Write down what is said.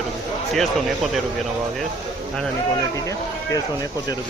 1371 રૂપિયાનો ભાવ છે. ધાણાની ક્વોલિટી છે. 1371 રૂપિયા.